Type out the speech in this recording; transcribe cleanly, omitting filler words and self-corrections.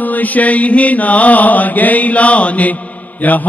Şeyhina Geylani. Ya.